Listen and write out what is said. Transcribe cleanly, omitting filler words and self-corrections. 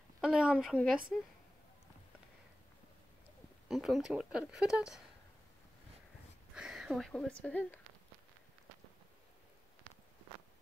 Alle haben schon gegessen. Und Pünktchen wurde gerade gefüttert. Oh, ich muss jetzt hin.